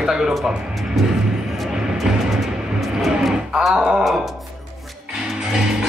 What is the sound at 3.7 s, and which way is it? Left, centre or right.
Groan, centre.